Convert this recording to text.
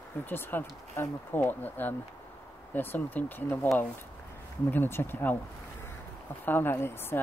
We've just had a report that there's something in the wild and we're going to check it out. I found out it's